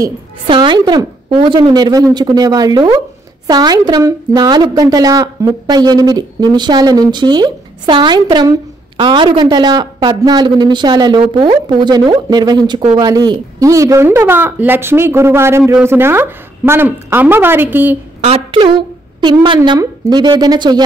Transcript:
సాయంత్రం పూజను నిర్వహించుకునే వాళ్ళు సాయంత్రం 4:38 నుంచి సాయంత్రం 6:14 లోపు పూజను నిర్వహించుకోవాలి. ఈ రెండవ లక్ష్మీ గురువారం రోజున మనం అమ్మవారికి అట్లు తిమ్మన్నం నివేదన చెయ్యాలి.